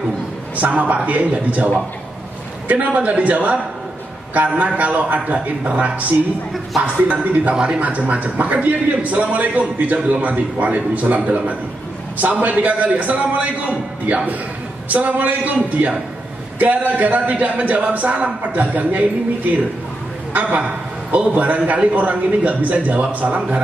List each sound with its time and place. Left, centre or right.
0.6 s a man's voice: right
2.7 s a man's voice: right
7.5 s a man's voice: right